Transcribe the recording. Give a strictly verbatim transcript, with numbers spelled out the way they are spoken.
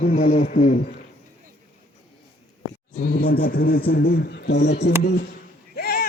झाले असतील. संदीपांचा पुढील चेंडू, पहिला चेंडू.